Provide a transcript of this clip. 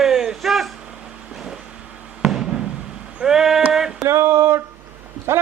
Salute.